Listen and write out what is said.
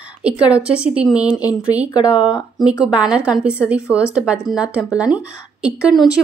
ఇక్కడ వచ్చేసి ఇది మెయిన్ ఎంట్రీ. ఇక్కడ మీకు బ్యానర్ కనిపిస్తుంది ఫస్ట్ బద్రీనాథ్ టెంపుల్ అని. ఇక్కడ నుంచి.